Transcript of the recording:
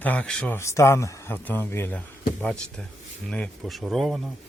Так що стан автомобіля, бачите, не пошуровано.